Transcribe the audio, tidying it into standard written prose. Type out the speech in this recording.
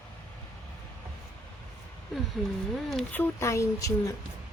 อือหือ สู้ตายจริงๆอะ